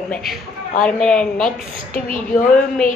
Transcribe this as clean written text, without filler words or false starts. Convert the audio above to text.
में। और मेरा नेक्स्ट वीडियो।